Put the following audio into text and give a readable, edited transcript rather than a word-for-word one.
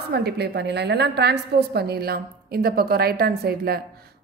Multiply பண்ணிடலாம், இல்லைன்னா transpose பண்ணிடலாம் இந்த பக்கம் ரைட் ஹேண்ட் சைடில்.